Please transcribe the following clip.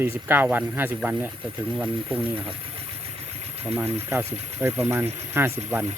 49 วัน 50 วันเนี่ยจะถึงวันพรุ่งนี้นะครับ ประมาณ 90 เอ้ยประมาณ 50 วัน